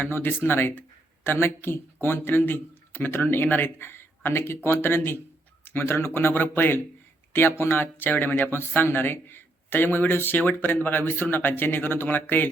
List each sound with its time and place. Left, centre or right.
0.0 s speech: left